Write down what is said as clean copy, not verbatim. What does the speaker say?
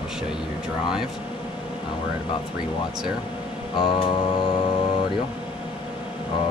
I'll show you your drive. We're at about 3 watts there. Audio.